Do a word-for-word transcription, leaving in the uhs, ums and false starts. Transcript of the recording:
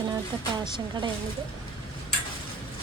അതിനകത്തെ ഫാഷൻ കടയാണിത്.